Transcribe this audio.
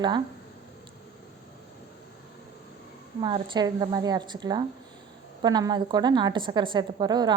அரைச்சி இந்த மாதிரி அரைச்சிக்கலாம். இப்போ நம்ம இது கூட நாட்டு சர்க்கரை சேர்த்த போகிறோம். ஒரு